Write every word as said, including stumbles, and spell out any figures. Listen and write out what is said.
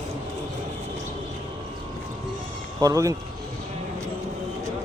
করবো কিন্তু।